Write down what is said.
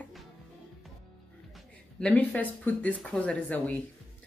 Let me first put these groceries away.